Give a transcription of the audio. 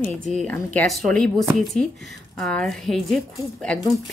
এই যে আমি ক্যাসরোলেই বসিয়েছি। আর এই যে খুব একদম।